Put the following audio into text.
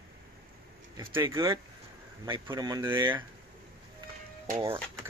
If they're good, I might put them under there. Or I